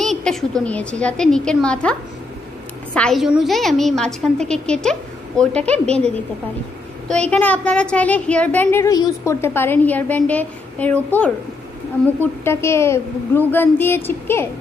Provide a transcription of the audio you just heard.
অনেকটা সুতো নিয়েছি যাতে নিকের মাথা সাইজ অনুযায়ী আমি মাঝখান থেকে কেটে ওইটাকে বেঁধে দিতে পারি। তো এখানে আপনারা চাইলে হেয়ার ব্যান্ডেরও ইউজ করতে পারেন। হেয়ার ব্যান্ডের ওপর মুকুটটাকে গ্লুগান দিয়ে চিপকে।